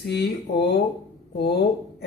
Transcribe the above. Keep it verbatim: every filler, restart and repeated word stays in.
C O O.